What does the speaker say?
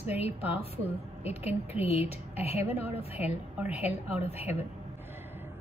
Very powerful. It can create a heaven out of hell or hell out of heaven.